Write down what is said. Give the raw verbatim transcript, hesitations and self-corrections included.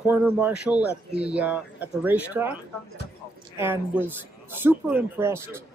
Corner marshal at the uh, at the racetrack, and was super impressed.